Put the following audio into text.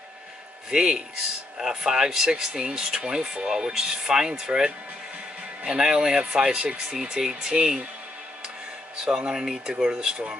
These are 5/16 24, which is fine thread, and I only have 5/16 18, so I'm going to need to go to the store.